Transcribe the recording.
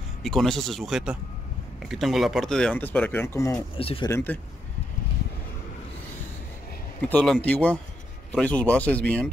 Y con eso se sujeta. Aquí tengo la parte de antes para que vean cómo es diferente. Esta es la antigua, trae sus bases bien.